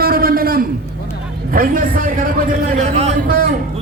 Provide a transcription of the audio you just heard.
మండలం వైఎస్ఆర్ కడప జిల్లా ఎడమ వైపు.